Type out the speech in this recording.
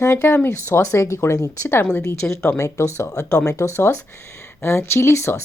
হ্যাঁ, এটা আমি সস রেডি করে নিচ্ছি। তার মধ্যে দিয়েছি হচ্ছে tomato sauce, chilli sauce.